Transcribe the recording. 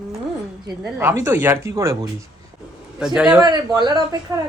সুন্দর। আমি তো ইয়ার্কি করে বলি। তা যাই হোক, বলার অপেক্ষা।